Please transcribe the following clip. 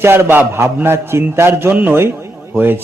বা ভাবনা চিন্তার জন্যই হয়েছে।